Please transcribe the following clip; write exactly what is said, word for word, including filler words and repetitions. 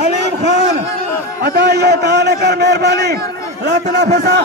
हलीम खान अदा यो दान कर मेहरबानी। लत ना फसा।